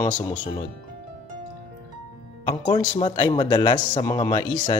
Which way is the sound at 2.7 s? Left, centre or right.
Centre.